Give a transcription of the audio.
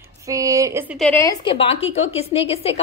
फिर इसी तरह इसके बाकी को किसने किससे।